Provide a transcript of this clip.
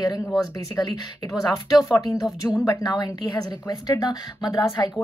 Hearing was basically, it was after 14th of June, but now NTA has requested the Madras High Court.